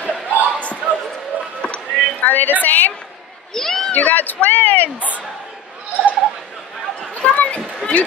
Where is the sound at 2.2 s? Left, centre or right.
Left.